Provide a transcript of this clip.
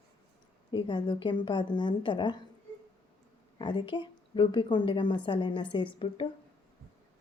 ಈಗ ಅದು ಕೆಂಪಾದ ನಂತರ ಅದಕ್ಕೆ ರುಬ್ಬಿಕೊಂಡಿರೋ ಮಸಾಲೆನ ಸೇರಿಸ್ಬಿಟ್ಟು.